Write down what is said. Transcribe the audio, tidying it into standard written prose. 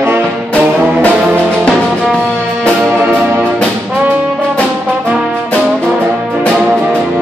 (no speech)